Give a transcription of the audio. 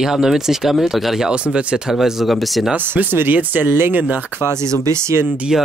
Haben, damit es nicht gammelt. Weil gerade hier außen wird es ja teilweise sogar ein bisschen nass. Müssen wir die jetzt der Länge nach quasi so ein bisschen